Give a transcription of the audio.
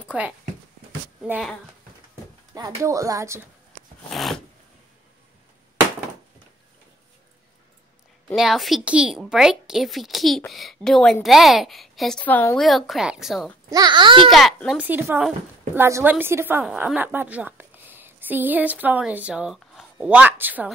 Crack. Now do it, Elijah. Now, if he keep doing that, his phone will crack. So he got. Let me see the phone, Elijah. Let me see the phone. I'm not about to drop it. See, his phone is a watch phone.